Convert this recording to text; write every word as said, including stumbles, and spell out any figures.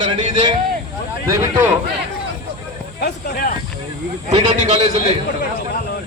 Ready ಇದೆ. ದಯವಿಟ್ಟು ಪಿಡಿಟಿ ಕಾಲೇಜಲ್ಲಿ.